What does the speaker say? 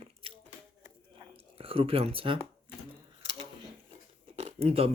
Chrupiące. Dobre.